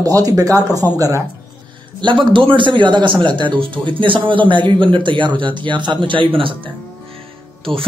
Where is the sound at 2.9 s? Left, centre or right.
Right.